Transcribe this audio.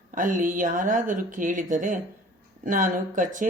ಅಲ್ಲಿ ಯಾರಾದರೂ ಕೇಳಿದರೆ ನಾನು ಕಚೇರಿ.